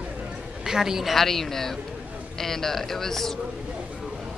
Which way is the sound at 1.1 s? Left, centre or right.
Centre.